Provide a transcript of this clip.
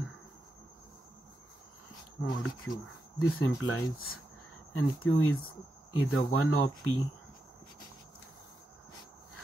Mod q. This implies, and q is either 1 or p.